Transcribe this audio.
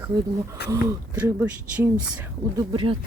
Я думаю, треба з чимсь удобряти.